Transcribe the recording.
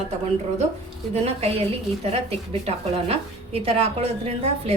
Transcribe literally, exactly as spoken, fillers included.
ತಗೊಂಡಿರೋದು. ಇದನ್ನು ಕೈಯಲ್ಲಿ ಈ ಥರ ತಿಕ್ಬಿಟ್ಟು ಹಾಕೊಳ್ಳೋಣ. ಈ ಥರ ಹಾಕೊಳ್ಳೋದ್ರಿಂದ ಫ್ಲೇವರ್.